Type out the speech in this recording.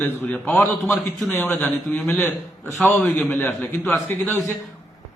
করিয়া পাওয়ার তো তোমার কিচ্ছু নেই, আমরা জানি, তুমি এমএলএ, স্বাভাবিক এমএলএ আসলে, কিন্তু আজকে কিটা হয়েছে?